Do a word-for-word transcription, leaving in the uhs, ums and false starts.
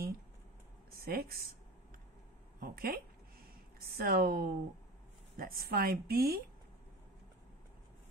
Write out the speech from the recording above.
Six. Okay, so let's find B.